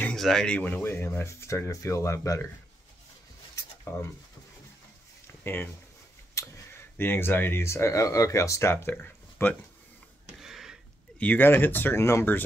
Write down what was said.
Anxiety went away and I started to feel a lot better. And the anxieties, okay, I'll stop there. But you got to hit certain numbers.